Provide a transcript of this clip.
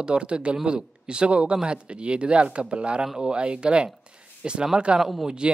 Doorto Galmudug, isagoo uga mahadceliyey dadaalka ballaaran oo ay galeen, islamarkaana u muujiyeen.